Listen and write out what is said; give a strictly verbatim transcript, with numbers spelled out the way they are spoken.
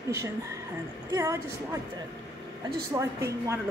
Mission, and yeah, I just liked it. I just liked being one of the